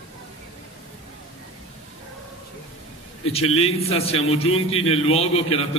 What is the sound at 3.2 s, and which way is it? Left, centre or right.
A man's voice, centre.